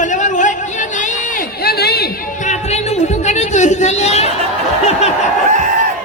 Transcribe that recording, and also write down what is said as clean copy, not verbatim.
લેવાનું હોય. એ નહીં, એ નહીં, કાતરાઈનું મોઢું કને જોયું છે લે?